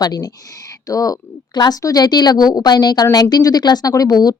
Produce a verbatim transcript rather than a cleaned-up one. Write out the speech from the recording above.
পারিনি। তো ক্লাস তো যাইতেই লাগবো, উপায় নেই, কারণ একদিন যদি ক্লাস না করি বহুত।